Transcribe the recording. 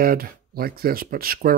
Like this, but square.